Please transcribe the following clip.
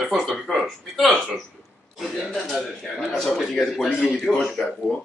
Αδερφός το μικρός. Μικρός σου. Δεν ήταν τα αδερφιά. Κάτσε από εκεί γιατί πολύ γεννητικότητα ακούω.